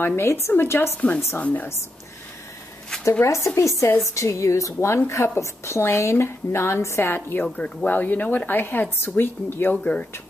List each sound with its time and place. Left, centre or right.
0.0 s speech: left
1.4 s a woman's voice: left
3.1 s a woman's voice: left